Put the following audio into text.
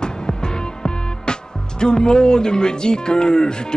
Tout le monde me dit que je te